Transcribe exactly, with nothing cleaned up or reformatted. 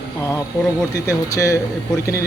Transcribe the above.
পরবর্তীতে হচ্ছে পরীক্ষা।